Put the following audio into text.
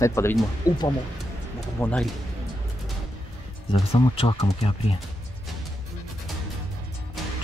Pa da vidimo, upamo, da bomo našli. Zdaj pa samo čakamo, kaj prije.